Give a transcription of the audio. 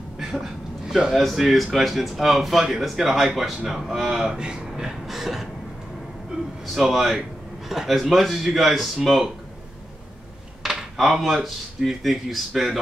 Try to ask serious questions. Fuck it. Let's get a high question now. So like, as much as you guys smoke, how much do you think you spend